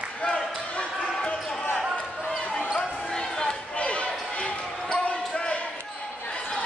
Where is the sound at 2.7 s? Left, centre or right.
Centre.